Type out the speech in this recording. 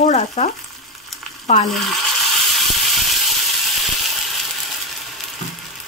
थोड़ा सा पानी।